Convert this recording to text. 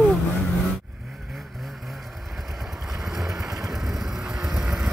(no speech)